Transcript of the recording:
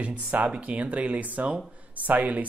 A gente sabe que entra a eleição, sai a eleição.